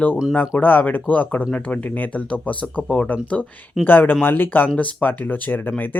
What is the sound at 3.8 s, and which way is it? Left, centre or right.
Speech, left.